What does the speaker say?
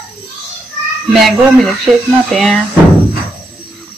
Mango milk shake बनाते हैं।